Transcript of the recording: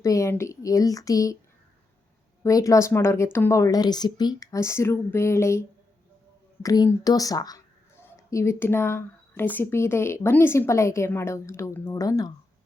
And healthy, weight loss ಮಾಡೋರಿಗೆ ತುಂಬ ಒಳ್ಳೆ ರೆಸಿಪಿ ಹಸಿರು ಬೇಳೆ ಗ್ರೀನ್ ದೋಸೆ. ಇವತ್ತಿನ ರೆಸಿಪಿ ಇದೆ. ಬನ್ನಿ, ಸಿಂಪಲ್ ಹೇಗೆ ಮಾಡೋದು ನೋಡೋಣ.